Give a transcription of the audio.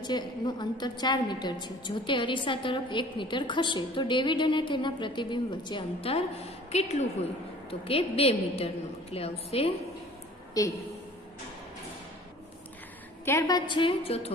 વચ્ચેનું અંતર 4 મીટર છે. જો તે અરીસા તરફ 1 મીટર ખસે તો ડેવિડ અને તેના પ્રતિબિંબ વચ્ચે અંતર કેટલું હોય? તો કે 2 મીટરનું, એટલે આવશે એ. ત્યારબાદ છે ચોથો.